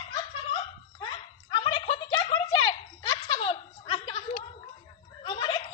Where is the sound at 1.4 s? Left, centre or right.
Centre.